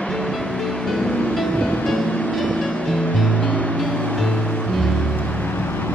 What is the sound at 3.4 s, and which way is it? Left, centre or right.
Music, left.